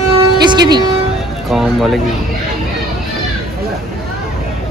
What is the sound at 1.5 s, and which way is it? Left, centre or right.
Speech, centre.